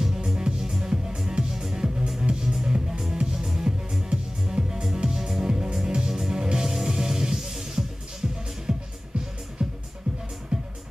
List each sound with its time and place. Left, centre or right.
0.0 s music: centre
4.1 s music: centre